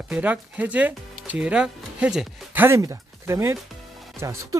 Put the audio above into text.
앞에 락 해제, 뒤에 락 해제 다 됩니다. 그 다음에 자, 속도.